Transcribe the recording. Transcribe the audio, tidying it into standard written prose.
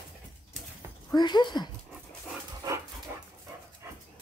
Where is it?